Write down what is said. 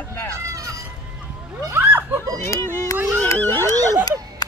Now.